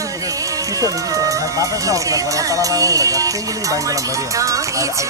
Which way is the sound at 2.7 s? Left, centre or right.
Right.